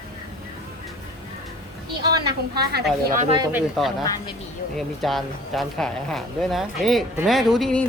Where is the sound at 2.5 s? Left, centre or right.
Right.